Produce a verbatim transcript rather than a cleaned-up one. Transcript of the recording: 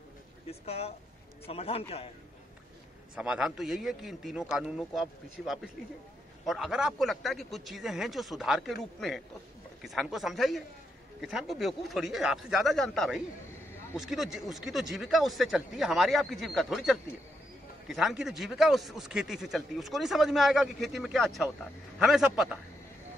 इसका समाधान क्या है? समाधान तो यही है कि इन तीनों कानूनों को आप पीछे वापस लीजिए, और अगर आपको लगता है कि कुछ चीजें हैं जो सुधार के रूप में है तो किसान को समझाइए। किसान को बेवकूफ थोड़ी है, आपसे ज्यादा जानता भाई। उसकी तो उसकी तो जीविका उससे चलती है, हमारी आपकी जीविका थोड़ी चलती है। किसान की तो जीविका उस उस खेती से चलती है, उसको नहीं समझ में आएगा कि खेती में क्या अच्छा होता है, हमें सब पता है।